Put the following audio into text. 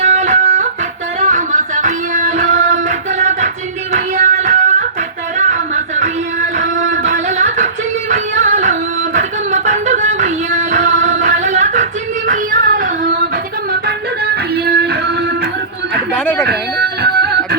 పెద్దరామ సవియాలో, పెద్దలాకొచ్చింది ఉయ్యాలో, పెద్దరామ సవియాలో, బాలలాకొచ్చింది ఉయ్యాలో, బతుకమ్మ పండుగ ఉయ్యాలో, బాలలాకొచ్చింది ఉయ్యాలో, బతుకమ్మ పండుగ ఉయ్యాలో, తూర్పు అటు బ్యానర్ పెట్టండి. ఉయ్యాలో.